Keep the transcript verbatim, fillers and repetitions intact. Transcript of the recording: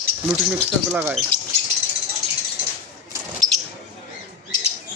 Lutino black eye.